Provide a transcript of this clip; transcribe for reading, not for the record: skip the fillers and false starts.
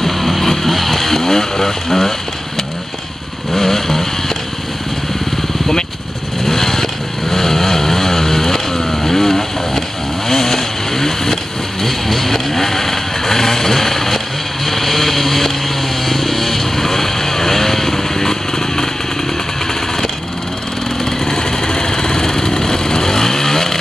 ごめん。